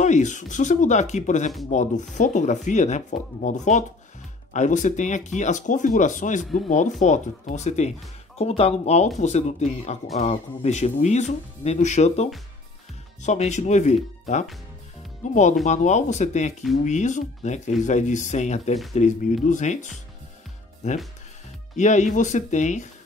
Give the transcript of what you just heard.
Isso. Se você mudar aqui, por exemplo, o modo fotografia, né, modo foto, aí você tem aqui as configurações do modo foto. Então você tem, como está no alto, você não tem como mexer no ISO, nem no shutter, somente no EV, tá? No modo manual você tem aqui o ISO, né, que aí vai de 100 até 3200, né? E aí você tem